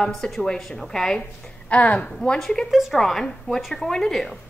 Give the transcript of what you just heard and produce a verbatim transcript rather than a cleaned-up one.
Um, situation, okay? Um, once you get this drawn, what you're going to do